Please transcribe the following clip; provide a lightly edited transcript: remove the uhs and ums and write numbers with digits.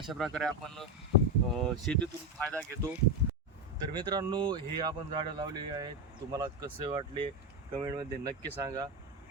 अशा प्रकारे आपण शेतीतून फायदा घेतो. तर मित्रांनो, हे आपण झाडं लावलेली आहेत. तुम्हाला कसे वाटले कमेंटमध्ये नक्की सांगा.